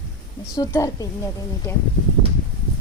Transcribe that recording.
સુધરતી જ નથી એની ટેવ.